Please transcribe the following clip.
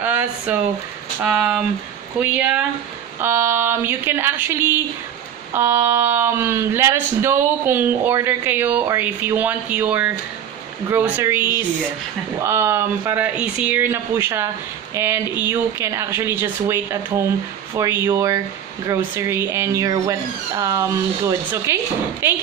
Us. So, Kuya, you can actually let us know kung order kayo or if you want your groceries para easier na po siya and you can actually just wait at home for your grocery and your wet goods. Okay? Thank